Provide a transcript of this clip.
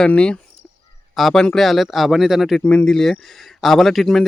त्यांनी आबांकडे आलेत, आबांनी त्यांना ट्रीटमेंट दिली आहे. आबाला ट्रीटमेंट.